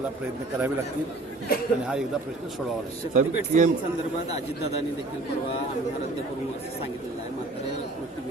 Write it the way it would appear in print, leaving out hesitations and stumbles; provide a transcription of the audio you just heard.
प्रयत्न करावे लागतील आणि हा एकदा प्रश्न सोडवावा लागेल. शक्तीपीठ संदर्भात अजितदादांनी देखील परवा आम्ही हा रद्द करू असं सांगितलेलं आहे, मात्र कृती.